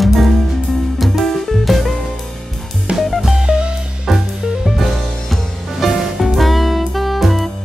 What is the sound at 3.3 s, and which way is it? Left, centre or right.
Music, centre.